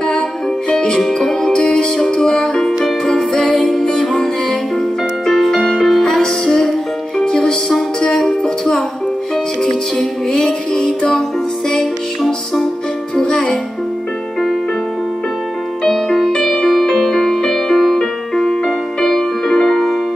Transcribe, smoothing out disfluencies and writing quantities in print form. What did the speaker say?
Et je compte sur toi pour venir en aide à ceux qui ressentent pour toi ce que tu écris dans ces chansons pour elle.